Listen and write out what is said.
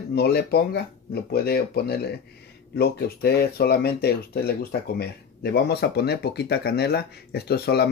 No le ponga, lo puede ponerle lo que usted solamente usted le gusta comer. Le vamos a poner poquita canela. Esto es solamente.